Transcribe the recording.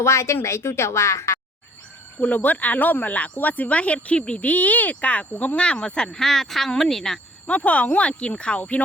ว่าจังไดจูเจ้าว่า กูระเบิดอารมณ์แล้วล่ะ กูว่าสิมาเฮ็ดคลิปดีๆ กล้ากูงามๆ ว่าซั่น ห่าทางมันนี่นะ มาพ้องัวกินข้าวพี่น้อง